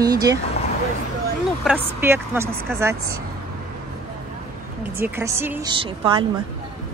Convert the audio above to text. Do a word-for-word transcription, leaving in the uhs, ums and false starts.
Ну, проспект, можно сказать, где красивейшие пальмы.